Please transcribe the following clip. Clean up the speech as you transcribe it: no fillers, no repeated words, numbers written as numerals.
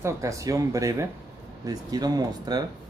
Esta ocasión breve les quiero mostrar.